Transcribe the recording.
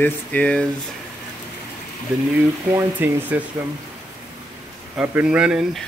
This is the new quarantine system up and running.